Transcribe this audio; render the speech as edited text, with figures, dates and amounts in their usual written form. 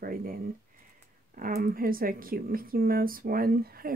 Right in. Here's a cute Mickey Mouse one. I